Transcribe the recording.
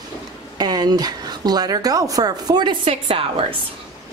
And let her go for 4 to 6 hours.